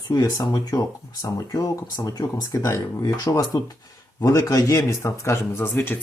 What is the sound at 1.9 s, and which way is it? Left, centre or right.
Speech, left.